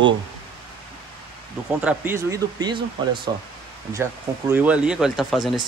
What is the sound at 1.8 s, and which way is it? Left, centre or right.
Speech, centre.